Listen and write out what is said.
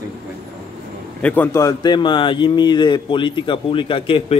En cuanto al tema, Jimmy, de política pública, ¿qué espera?